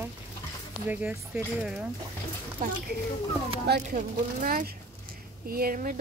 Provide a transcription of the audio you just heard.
Size gösteriyorum. Bak. Bakın bunlar 20.